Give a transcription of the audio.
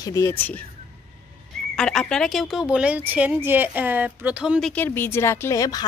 দিয়েছি। আর আপনারা কেউ কেউ বলেছেন যে প্রথম দিকের বীজ রাখলে।